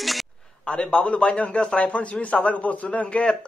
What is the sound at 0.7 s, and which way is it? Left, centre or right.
A man's voice, left.